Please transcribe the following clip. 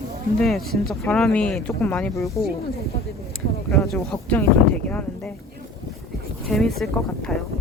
근데 진짜 바람이 조금 많이 불고 그래가지고 걱정이 좀 되긴 하는데 재밌을 것 같아요.